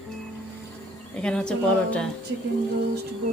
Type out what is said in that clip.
এখানে হচ্ছে পরোটা, chicken roast.